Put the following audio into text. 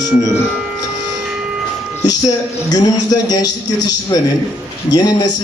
Sunuyorum. İşte günümüzde gençlik yetiştirmenin, yeni nesil